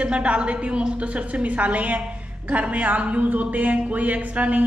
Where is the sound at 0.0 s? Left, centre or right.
Right.